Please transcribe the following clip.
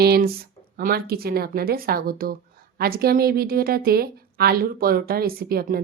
Friends, আমার কিচেনে আপনাদের স্বাগত। আজকে আমি এই ভিডিওটাতে আলুর পরোটা রেসিপি আপনাদের।